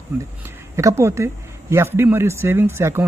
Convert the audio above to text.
ఉంది. ఇకపోతే ఎఫ్డి మరియు సేవింగ్స్ అకౌంట్.